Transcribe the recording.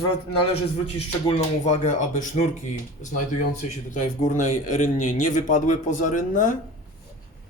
Należy zwrócić szczególną uwagę, aby sznurki znajdujące się tutaj w górnej rynnie nie wypadły poza rynnę.